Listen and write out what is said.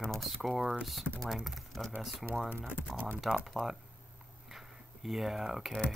Scores, length of S1 on dotplot. Yeah, okay.